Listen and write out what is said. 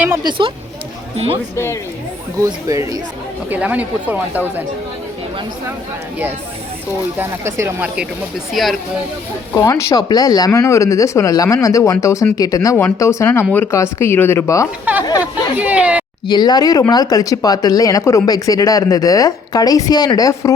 Name of this one? Gooseberries. Okay, lemon you put for 1000. Yes. So இதான் நக்கசேரோ market, ரொம்ப பிஸியாக இருக்கும். Corn ஷாப்பில் லெமனும் இருந்தது. ஸோ நான் லெமன் வந்து 1000 கேட்டிருந்தேன். 1000 நம்ம ஊர் காசுக்கு 20 ரூபா. எல்லாரையும் ரொம்ப நாள் கழித்து பார்த்ததுல எனக்கும் ரொம்ப எக்ஸைட்டடாக இருந்தது. கடைசியாக என்னோட ஃப்ரூட்.